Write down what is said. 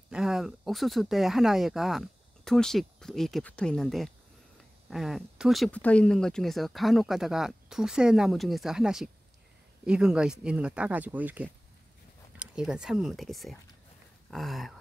옥수수대 하나에가 둘씩 이렇게 붙어 있는데, 둘씩 붙어 있는 것 중에서 간혹 가다가 두세 나무 중에서 하나씩 익은 거 있는 거 따가지고 이렇게 이건 삶으면 되겠어요. 아이고.